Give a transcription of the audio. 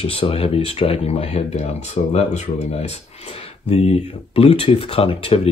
Just so heavy it's dragging my head down. So that was really nice. The Bluetooth connectivity.